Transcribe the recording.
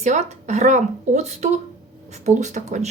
Грам оцту в полустаканчик.